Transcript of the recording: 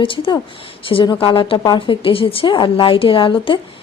তো সেজন্য কালারটা পারফেক্ট এসেছে। আর লাইটের আলোতে।